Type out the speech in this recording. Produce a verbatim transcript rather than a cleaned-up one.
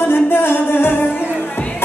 Another.